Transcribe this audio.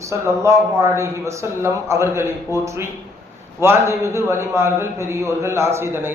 ஸல்லல்லாஹு அலைஹி வஸல்லம் அவர்களை போற்றி, வாழ்ந்தமிகு வலிமார்கள் பெரியோர்கள் ஆசீதனை.